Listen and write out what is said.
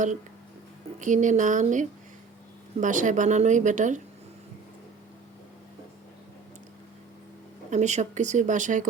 কিনে না আনে বাসায় বানানোই বেটার। আমি সব কিছুই বাসায়।